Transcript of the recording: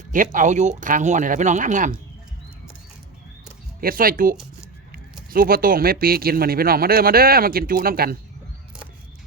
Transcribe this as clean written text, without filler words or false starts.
เก็บเอาอยู่ข้างหัวนี่แหละพี่น้องงามๆเฮ็ดซอยจุ สู่พ่อโต้งแม่ปีกินมื้อนี้พี่น้องมาเด้อมาเด้อมากินจุน้ำกัน